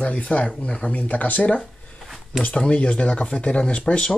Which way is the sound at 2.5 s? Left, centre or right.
Centre.